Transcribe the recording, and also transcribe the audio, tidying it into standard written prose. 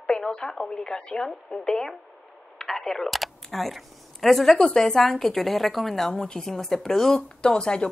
Penosa obligación de hacerlo. A ver, resulta que ustedes saben que yo les he recomendado muchísimo este producto, o sea, yo